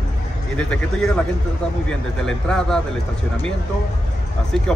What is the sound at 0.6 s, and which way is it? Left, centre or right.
Speech, centre.